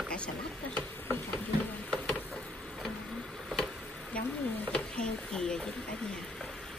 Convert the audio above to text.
Cải xà lách đó, với cà chua. Giống như thịt heo kìa vậy đó cả nhà.